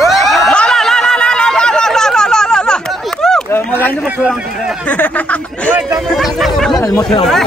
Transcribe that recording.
ल ल ल ल ल ल ल ल ल ल ल। म।